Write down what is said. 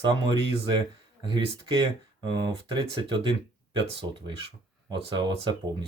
Саморізи, гвіздки в 31 500 вийшло. Оце повністю.